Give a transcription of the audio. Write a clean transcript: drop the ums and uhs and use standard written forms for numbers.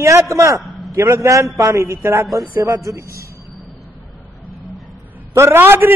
આત્મા કેવળ જ્ઞાન પામી વિતરાગ બનશે, વાત જુદી છે. તો રાગની